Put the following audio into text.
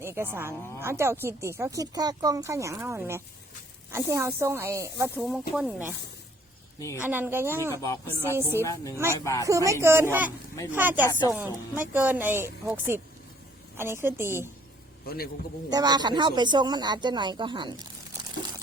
เอกสาร เอาเจ้าคิดดิเขาคิดค่ากล้องค่าหยังเฮาเห็นไหมอันที่เฮาส่งไอ้วัตถุมงคลไหม นี่ อันนั้นก็ยัง นี่ก็บอกเพิ่นว่า 40 ถุงละ ไม่ 100 บาท คือไม่เกิน ไม่รวม ค่าจัดส่งไม่เกินไอ้60อันนี้คือตี ตอนนี้ผมก็บ่ฮู้ แต่ว่าขันเฮาไปส่งมันอาจจะหน่อยก็หัน